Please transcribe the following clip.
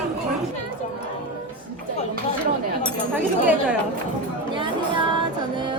자기소개해줘요. 안녕하세요. 저는